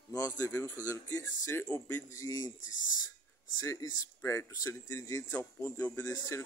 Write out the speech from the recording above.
Nós devemos fazer o quê? Ser obedientes, ser espertos, ser inteligentes ao ponto de obedecer.